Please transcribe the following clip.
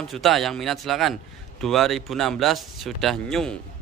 Juta yang minat silakan. 2016 sudah new.